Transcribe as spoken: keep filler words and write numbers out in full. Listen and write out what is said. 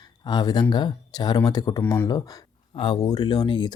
ఆ విధంగా చారుమతి కుటుంబంలో ఆ ఊరిలోని.